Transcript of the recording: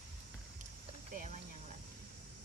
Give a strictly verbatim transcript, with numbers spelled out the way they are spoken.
มันแปลว่าหยังล่ะ